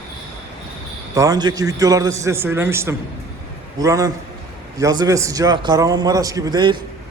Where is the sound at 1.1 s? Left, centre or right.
Centre.